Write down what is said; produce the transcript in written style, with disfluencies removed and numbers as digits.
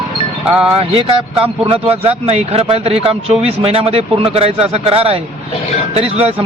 हे काय काम पूर्णत्वास जात नाही. खरं पाहिलं तर हे काम 24 महिन्यामध्ये पूर्ण करायचं असा करार आहे, तरीसुद्धा.